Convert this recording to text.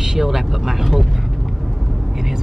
Shield, I put my hope in his.